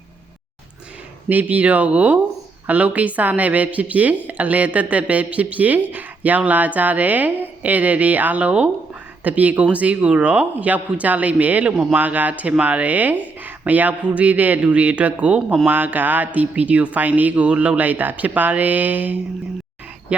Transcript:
နေပြည်တော်ကိုအလုပ်ကိစ္စနဲ့ပဲဖြစ်ဖြစ်အလည်သက်သက်ပဲဖြစ်ဖြစ်ရောက်လာကြတဲ့ဧည့်သည်တွေအားလုံးသပြေကုန်းဈေးကိုတော့ရောက်ဖူးကြလိမ့်မယ်လို့မမကထင်ပါတယ်။မရောက်ဖူးသေးတဲ့လူတွေအတွက်ကိုမမကဒီဗီဒီယိုဖိုင်လေးကိုလုပ်လိုက်တာဖြစ်ပါတယ်။